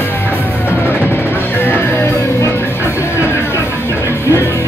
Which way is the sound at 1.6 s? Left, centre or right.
Left.